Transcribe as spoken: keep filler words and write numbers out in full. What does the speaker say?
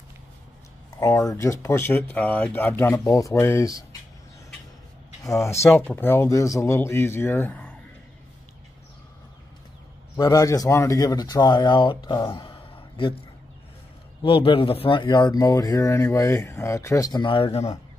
or just push it. Uh, I've done it both ways. Uh, self-propelled is a little easier, but I just wanted to give it a try out. Uh, get a little bit of the front yard mowed here anyway. Uh, Tristan and I are gonna